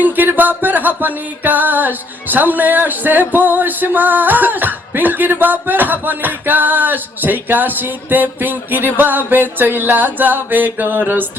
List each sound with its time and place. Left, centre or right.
0.0 s music: right